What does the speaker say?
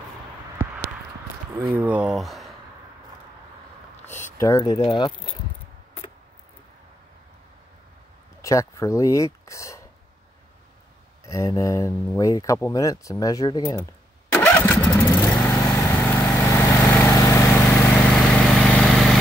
We will start it up, check for leaks, and then wait a couple minutes and measure it again.